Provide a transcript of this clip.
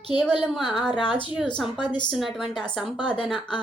కేవలం ఆ రాజు సంపాదిస్తున్నటువంటి ఆ సంపాదన, ఆ